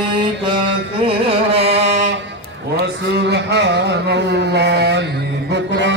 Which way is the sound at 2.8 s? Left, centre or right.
Right.